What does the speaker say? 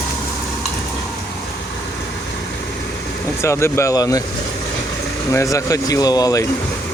Ця дебела не захотіла валить.